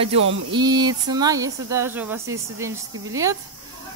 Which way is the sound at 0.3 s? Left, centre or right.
Centre.